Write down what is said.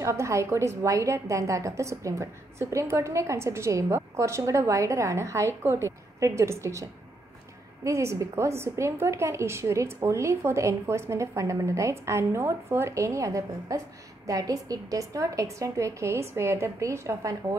Of the High Court is wider than that of the Supreme Court. Supreme കോർട്ടിനെ consider ചെയ്യുമ്പോൾ കുറച്ചും കൂടെ wider ആണ് ഹൈക്കോർട്ടിന് writ jurisdiction. This is because the Supreme Court can issue writs only for the enforcement of fundamental rights and not for any other purpose. That is, it does not extend to a case where the breach of an